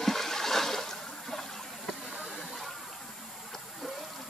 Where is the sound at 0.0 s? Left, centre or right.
Centre.